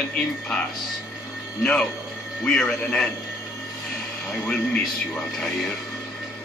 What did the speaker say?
An impasse. No, we are at an end. I will miss you, Altair.